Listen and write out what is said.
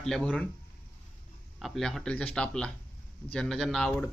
बाटल्या भरून आपल्या हॉटेलच्या स्टाफला, ज्यांना ज्यांना आवडतं.